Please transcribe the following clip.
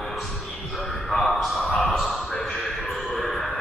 Zakrytá ústa a skutek, že prostor.